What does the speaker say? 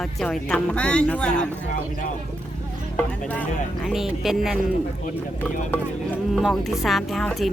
จ่อยตำมะคุ่งเนาะพี่น้อง อันนี้เป็นนั่น หม่องที่สามที่เฮาที่